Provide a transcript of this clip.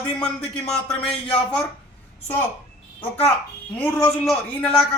10 మందికి మాత్రమే ఈ ఆఫర్. సో ఒక 3 రోజుల్లో ఈ నెలాఖరు.